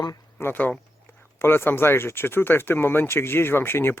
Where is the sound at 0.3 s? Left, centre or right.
Left.